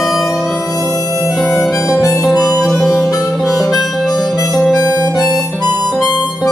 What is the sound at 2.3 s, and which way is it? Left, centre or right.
Music, left.